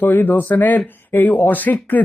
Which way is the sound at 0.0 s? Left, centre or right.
Left.